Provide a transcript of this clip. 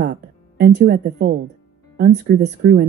Top, and 2 at the fold. Unscrew the screw and